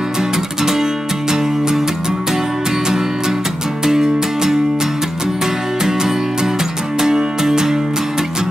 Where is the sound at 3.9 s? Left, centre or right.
Centre.